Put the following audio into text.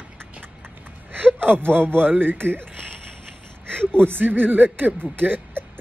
Abọ leke. Osimi leke buke.